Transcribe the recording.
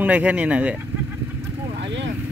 ได้แค่นี้นะเอ้ย กุ้งหลายเนี่ย